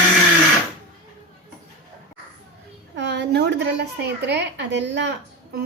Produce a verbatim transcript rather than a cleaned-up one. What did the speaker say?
ನೋಡಿದ್ರಲ್ಲ ಸ್ನೇಹಿತರೆ, ಅದೆಲ್ಲ.